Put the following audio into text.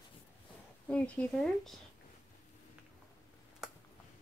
Your teeth hurt?